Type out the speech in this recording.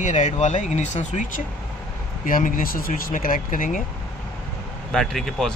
ये रेड वाला ignition switch, ये हम इग्निशन स्विच में कनेक्ट करेंगे। बैटरी के पॉजिटिव।